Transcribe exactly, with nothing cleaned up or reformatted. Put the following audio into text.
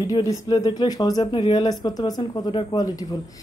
Video display দেখলে সহজে আপনি রিয়েলাইজ করতে পারছেন কতটা কোয়ালিটিফুল।